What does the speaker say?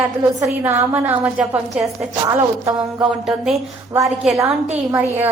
శ్రీరామనామ జపం చేస్తే చాలా ఉత్తమంగా ఉంటుంది. వారికి ఎలాంటి మరి.